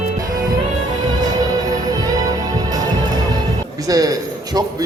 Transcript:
Bize çok büyük.